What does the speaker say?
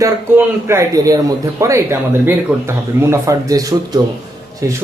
কোন ক্রাইটেরিয়ার মধ্যে পড়ে এটা আমাদের বের করতে হবে। মুনাফার যে সূত্র, সেই।